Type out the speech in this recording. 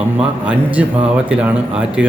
അമ്മ 5 ഭാവത്തിലാണ്.